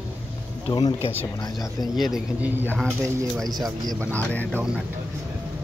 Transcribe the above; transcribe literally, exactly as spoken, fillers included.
Donut कैसे बनाए जाते हैं ये देखें जी, यहाँ पे ये भाई साहब ये बना रहे हैं डोनट।